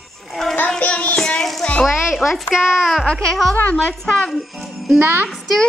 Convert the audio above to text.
Opening our present. Wait, let's go. Okay, hold on. Let's have Max do